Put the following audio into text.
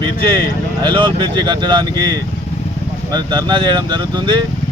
Bridge, high level bridge కట్టడానికి మరి ధర్నా చేయడం జరుగుతుంది.